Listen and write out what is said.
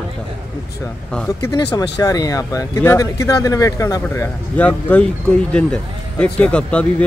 पड़ता है। अच्छा, हाँ। तो कितनी समस्या आ रही है यहाँ पर? कितना दिन वेट करना पड़ रहा है? या कई कई दिन तक, एक एक हफ्ता भी।